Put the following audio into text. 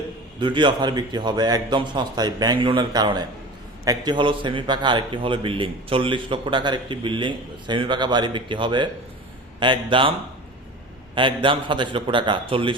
দুটি অফার বিক্রি হবে একদম সস্তায় ব্যাংক লোনের কারণে। একটি হলো সেমি পাকা, আরেকটি হলো বিল্ডিং। 40 লক্ষ টাকার একটি বিল্ডিং সেমি পাকা বাড়ি বিক্রি হবে একদম একদম 27 লক্ষ টাকা। 40।